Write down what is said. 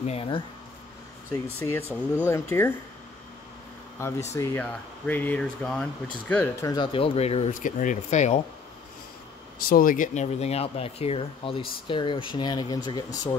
Manner. So you can see it's a little emptier. Obviously, radiator's gone, which is good. It turns out the old radiator is getting ready to fail. Slowly getting everything out back here. All these stereo shenanigans are getting sorted.